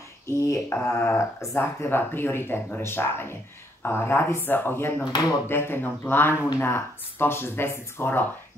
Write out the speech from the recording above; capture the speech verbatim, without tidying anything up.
i a, zahteva prioritetno rešavanje. A, radi se o jednom vrlo detaljnom planu na sto šezdeset skoro.